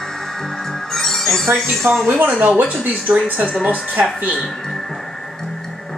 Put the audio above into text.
And Cranky Kong, we want to know which of these drinks has the most caffeine.